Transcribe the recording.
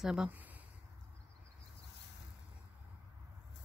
Selber.